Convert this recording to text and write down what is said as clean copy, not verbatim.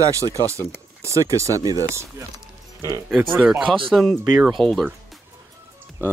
It's actually custom. Sitka sent me this. Yeah. It's their custom beer holder.